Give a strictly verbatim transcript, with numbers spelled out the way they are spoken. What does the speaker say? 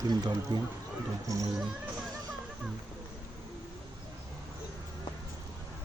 Dolphin dolphin.